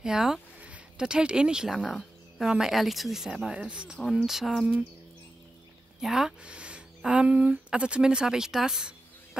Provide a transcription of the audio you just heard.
Ja, das hält eh nicht lange, wenn man mal ehrlich zu sich selber ist. Und ja, also zumindest habe ich das bei